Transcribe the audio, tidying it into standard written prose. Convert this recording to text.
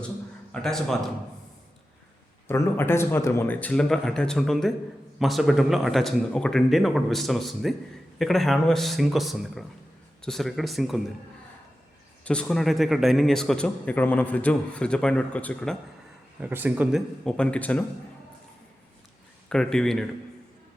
Attach bathroom, రెండు attach bathroom ఉన్నాయి. Children attach ఉంటుంది, మాస్టర్ బెడ్రూమ్లో అటాచ్ ఉంది. ఒకటి ఇండియన్, ఒకటి వెస్టర్న్ వస్తుంది. ఇక్కడ hand wash sync వస్తుంది. ఇక్కడ చూసారు, ఇక్కడ సింక్ ఉంది. చూసుకున్నట్టయితే ఇక్కడ డైనింగ్ చేసుకోవచ్చు. ఇక్కడ మనం ఫ్రిడ్జ్ పాయింట్ పెట్టుకోవచ్చు. ఇక్కడ సింక్ ఉంది, ఓపెన్ కిచెన్, ఇక్కడ టీవీ యూనిట్.